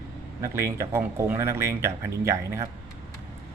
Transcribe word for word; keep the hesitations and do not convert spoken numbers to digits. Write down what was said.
นักเลงจากฮ่องกงและนักเลงจากแผ่นดินใหญ่นะครับ